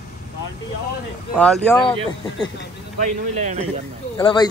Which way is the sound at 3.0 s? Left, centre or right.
Right.